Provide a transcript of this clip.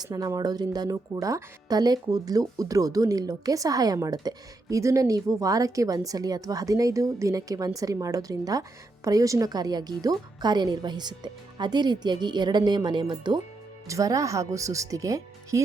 ಸ್ನಾನ ಮಾಡೋದ್ರಿಂದನೂ ಕೂಡ ತಲೆ ಕೂದಲು ಉದುರೋದು ನಿಲ್ಲೋಕ್ಕೆ ಸಹಾಯ ಮಾಡುತ್ತೆ. ಇದನ್ನು ನೀವು ವಾರಕ್ಕೆ ಒಂದ್ಸಲಿ ಅಥವಾ 15 ದಿನಕ್ಕೆ ಒಂದ್ಸರಿ ಮಾಡೋದ್ರಿಂದ ಪ್ರಯೋಜನಕಾರಿಯಾಗಿ ಇದು ಕಾರ್ಯನಿರ್ವಹಿಸುತ್ತೆ. ಅದೇ ರೀತಿಯಾಗಿ ಎರಡನೇ ಮನೆಮದ್ದು ಜ್ವರ ಹಾಗೂ ಸುಸ್ತಿಗೆ.